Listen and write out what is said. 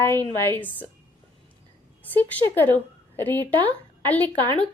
Line wise. ಶಿಕ್ಷಕರು, Rita, ಅಲ್ಲಿ ಕಾಣುತ್ತಿರುವ.